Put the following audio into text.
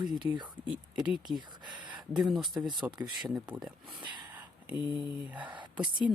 Рік їх 90% ще не буде. І постійно.